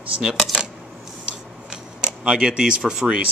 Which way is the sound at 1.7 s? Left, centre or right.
Centre.